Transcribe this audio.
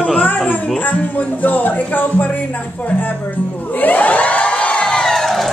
Man ang mundo, ikaw pa rin ang forever ko.